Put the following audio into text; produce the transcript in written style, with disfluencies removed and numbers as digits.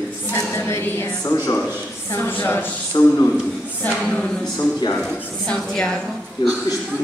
Santa Maria, São Jorge, São Jorge, São Nuno, São Nuno e São Tiago, São Tiago, eu testemunho.